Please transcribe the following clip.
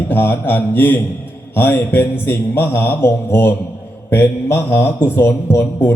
ฐานอันยิ่ง ให้เป็นสิ่งมหามงคล เป็นมหากุศลผลบุญ